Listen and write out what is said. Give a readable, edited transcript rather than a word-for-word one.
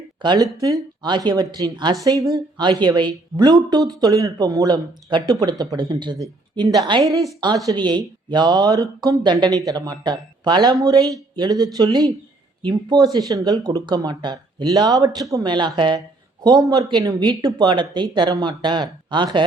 கழுத்து ஆகியவற்றின் அசைவு ஆகியவை ப்ளூடூத் தொழில்நுட்பம் மூலம் கட்டுப்படுத்தப்படுகின்றது. இந்த ஐரிஸ் ஆசிரியை யாருக்கும் தண்டனை தரமாட்டார். பலமுறை எழுதச் சொல்லி இம்போசிஷன்கள் கொடுக்க மாட்டார். எல்லாவற்றுக்கும் மேலாக ஹோம்ஒர்க் எனும் வீட்டு பாடத்தை தரமாட்டார். ஆக